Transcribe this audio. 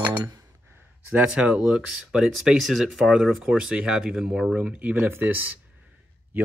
On. So that's how it looks, but it spaces it farther, of course, so you have even more room, even if this